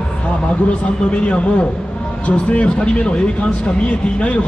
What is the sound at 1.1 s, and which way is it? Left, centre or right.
A man's voice, left.